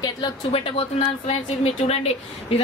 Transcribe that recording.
Catalogue చూపెట్టబోతున్నాను friends. ఇది మీరు చూడండి.